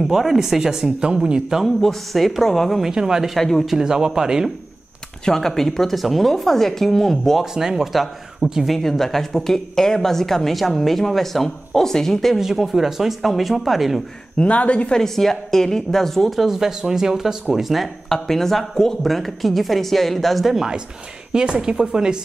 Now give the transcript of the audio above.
Embora ele seja assim tão bonitão, você provavelmente não vai deixar de utilizar o aparelho sem uma capinha de proteção. Não vou fazer aqui um unboxing, né, mostrar o que vem dentro da caixa, porque é basicamente a mesma versão, ou seja, em termos de configurações é o mesmo aparelho. Nada diferencia ele das outras versões em outras cores, né? Apenas a cor branca que diferencia ele das demais. E esse aqui foi fornecido